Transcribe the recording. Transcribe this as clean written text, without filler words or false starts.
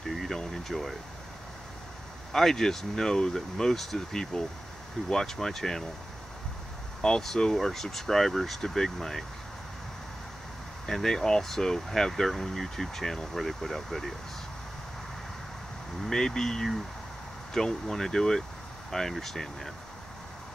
Do, you don't enjoy it. I just know that most of the people who watch my channel also are subscribers to Big Mike, and they also have their own YouTube channel where they put out videos. Maybe you don't want to do it. I understand that.